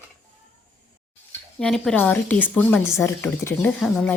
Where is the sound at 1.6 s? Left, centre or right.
Centre.